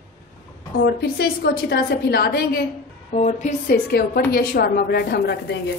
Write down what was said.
और फिर से इसको अच्छी तरह से फैला देंगे और फिर से इसके ऊपर ये शवारमा ब्रेड हम रख देंगे।